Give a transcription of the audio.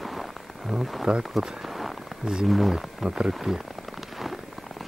Вот так вот зимой на тропе.